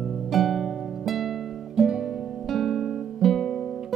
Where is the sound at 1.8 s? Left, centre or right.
Centre.